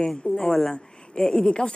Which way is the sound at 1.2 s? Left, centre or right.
Left.